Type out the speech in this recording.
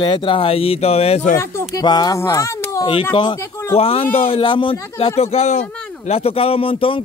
Letras allí, todo eso. No las toqué con la mano, ¿Y las toqué con los pies. cuándo la has tocado? ¿La has tocado un montón?